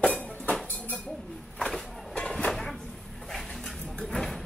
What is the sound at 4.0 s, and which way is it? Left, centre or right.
Vehicle, centre.